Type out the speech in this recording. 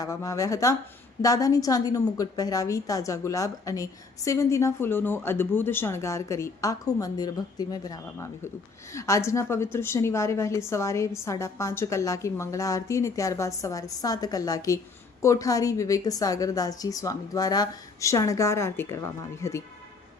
કરવામાં આવ્યા હતા. દાદાની ચાંદીનો મુકુટ પહેરાવી તાજા ગુલાબ અને સેવંતીના ફૂલોનો અદ્ભુત શણગાર કરી આખું મંદિર ભક્તિમય બનાવવામાં આવ્યું હતું. આજના પવિત્ર શનિવારે વહેલી સવારે 5:30 કલાકે મંગળા આરતી અને ત્યારબાદ સવારે 7 કલાકે કોઠારી વિવેક સાગરદાસજી સ્વામી દ્વારા શણગાર આરતી કરવામાં આવી હતી.